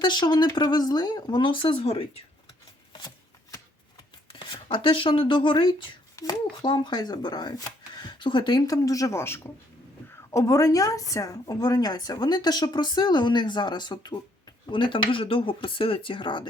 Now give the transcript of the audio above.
Те, що вони привезли, воно все згорить. А те, що не догорить, ну, хлам хай забирають. Слухайте, їм там дуже важко. Обороняться, обороняться. Вони те, що просили, у них зараз, от, вони там дуже довго просили ці гради.